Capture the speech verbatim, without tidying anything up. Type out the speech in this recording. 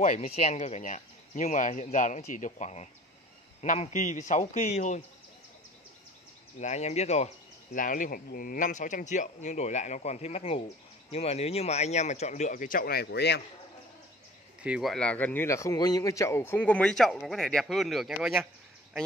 bảy mươi xăng ti mét cơ cả nhà. Nhưng mà hiện giờ nó chỉ được khoảng năm ki với sáu ki thôi. Là anh em biết rồi, là nó lên khoảng năm sáu trăm triệu, nhưng đổi lại nó còn thêm mắt ngủ. Nhưng mà nếu như mà anh em mà chọn lựa cái chậu này của em thì gọi là gần như là không có những cái chậu, không có mấy chậu nó có thể đẹp hơn được nha các bác nhá. Anh.